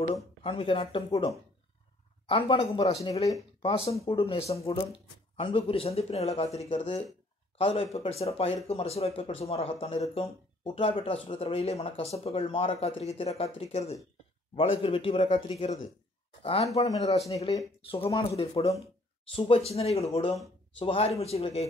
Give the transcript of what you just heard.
கூடும். ஆன்மீக நாட்டம் கூடும். அன்பான கும்பராசினிகளே, பாசம் கூடும், நேசம் கூடும். அன்புக்குரிய சந்திப்பினைகளை காத்திருக்கிறது. காதல் வாய்ப்புகள் சிறப்பாக இருக்கும். அரசியல் வாய்ப்புகள் சுமாராகத்தான் இருக்கும். உற்றா பெற்றா சுற்றத்தர வழியிலே மனக்கசப்புகள் மாற காத்திருக்க தீர காத்திருக்கிறது. வழக்கில் வெற்றி பெற காத்திருக்கிறது. அன்பான மீனராசினிகளே, சுகமான சூழல் ஏற்படும். சுப சிந்தனைகள் கூடும். சுபகாரி முயற்சிகளை.